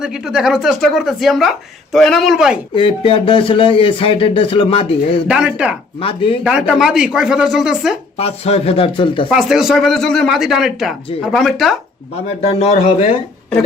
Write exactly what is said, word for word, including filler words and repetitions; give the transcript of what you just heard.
একটু দেখানোর চেষ্টা করতেছি আমরা। তো এনামুল ভাই, এই পেয়ারটা ছিল, এই সাইডেরটা ছিল মাদি, এই ডানেরটা? মাদি। ডানেরটা মাদি। কয় ফেদার চলতেছে? পাঁচ ছয় ফেদার চলতেছে। পাঁচ থেকে ছয় ফেদার চলতেছে মাদি ডানেরটা। জি। আর বামেরটা? বামেরটা নর হবে। এটা।